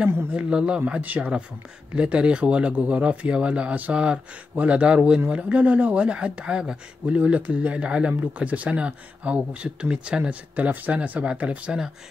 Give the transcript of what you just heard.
يعلمهم إلا الله، ما حدش يعرفهم، لا تاريخ ولا جغرافيا ولا آثار ولا داروين ولا لا لا لا ولا حد حاجة. واللي يقول لك العالم له كذا سنة أو 600 سنة، 6000 سنة، 7000 سنة.